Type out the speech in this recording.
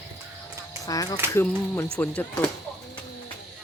ฟ้าก็ครึ้มเหมือนฝนจะตก